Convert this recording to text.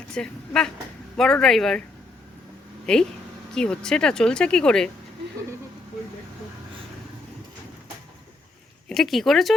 বাহ, বড় ড্রাইভার। এই কি হচ্ছে, এটা চলছে কি করে? এটা কি করে?